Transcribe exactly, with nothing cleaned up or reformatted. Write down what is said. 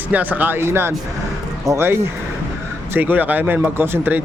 Niya sa kainan. Okay? Si Kuya Kaimen, mag-concentrate.